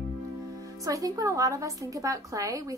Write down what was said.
So I think when a lot of us think about clay, we